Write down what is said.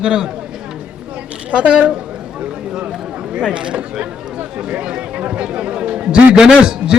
తాతగారు. G Ganesh. G.